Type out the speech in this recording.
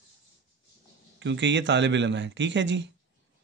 क्योंकि ये तालिब इल्म है, ठीक है जी।